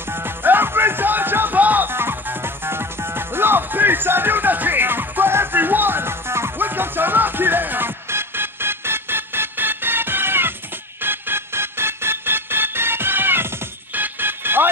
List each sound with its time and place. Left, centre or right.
0.1 s music: right
6.6 s music: right
8.1 s music: right